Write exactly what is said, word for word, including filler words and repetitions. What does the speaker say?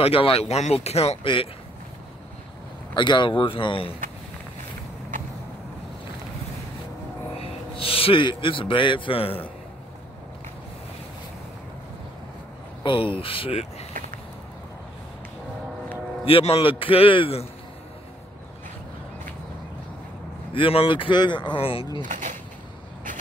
I got like one more count that I gotta work on. Shit, it's a bad time. Oh shit. Yeah, my little cousin. Yeah, my little cousin. Um,